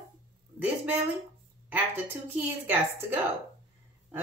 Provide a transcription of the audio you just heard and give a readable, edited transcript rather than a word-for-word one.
This belly, after two kids, got to go.